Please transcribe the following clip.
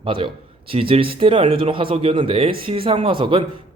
맞아요. 지질 시대를 알려주는 화석이었는데 시상화석은